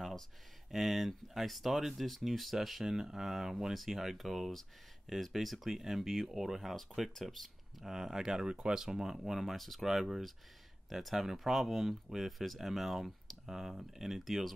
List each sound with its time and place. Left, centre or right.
0.7 s speech: centre
7.8 s speech: centre
9.4 s speech: centre